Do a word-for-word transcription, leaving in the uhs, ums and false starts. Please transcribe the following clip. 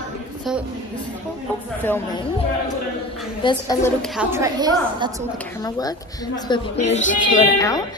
So this is what we're filming. There's a little couch right here. That's all the camera work. It's where people are just chilling out.